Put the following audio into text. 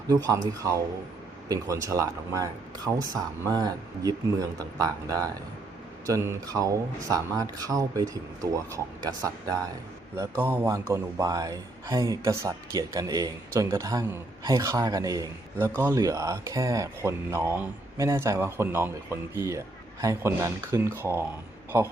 ด้วยความที่เขาเป็นคนฉลาดมากๆ เขาสามารถยึดเมืองต่างๆได้ จนเขาสามารถเข้าไปถึงตัวของกษัตริย์ได้ แล้วก็วางกลอุบายให้กษัตริย์เกลียดกันเอง จนกระทั่งให้ฆ่ากันเอง แล้วก็เหลือแค่คนน้อง ไม่แน่ใจว่าคนน้องหรือคนพี่อะให้คนนั้นขึ้นครองพอ